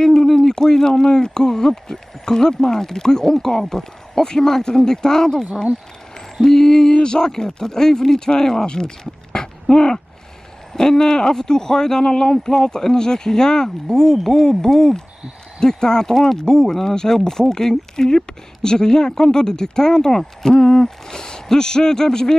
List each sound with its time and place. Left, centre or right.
0.0 s speech: centre
7.2 s speech: centre
20.5 s speech: left
20.8 s speech: centre